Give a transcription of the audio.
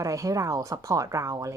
อะไรให้เรา support เราอะไร